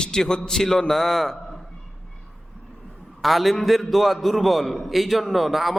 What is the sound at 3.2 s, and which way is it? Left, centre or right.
A man's voice, centre.